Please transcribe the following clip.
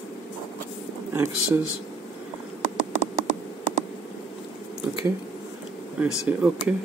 Axis. Okay, I say okay.